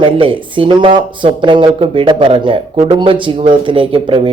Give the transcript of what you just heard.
മെല്ലെ സിനിമാ സ്വപ്നങ്ങൾക്ക് വിട പറഞ്ഞ് കുടുംബ ജീവിതത്തിലേക്ക് പ്രവേശിച്ചു.